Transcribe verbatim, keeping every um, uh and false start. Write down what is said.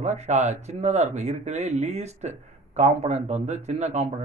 ஷா சின்னதாக இருக்கும். இருக்கிறதே லீஸ்ட் காம்பனண்ட் வந்து சின்ன காம்பனண்ட்.